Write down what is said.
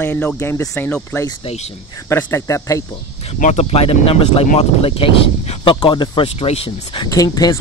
Playing no game, this ain't no PlayStation. But I stack that paper. Multiply them numbers like multiplication. Fuck all the frustrations. Kingpins.